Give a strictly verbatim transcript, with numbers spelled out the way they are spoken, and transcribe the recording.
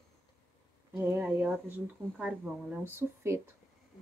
É, aí ela tá junto com carvão, ela é um sulfeto.